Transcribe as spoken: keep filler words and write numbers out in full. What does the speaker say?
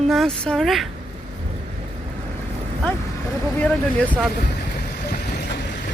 Ondan sonra, ay, araba bu yana dönüyor sandım.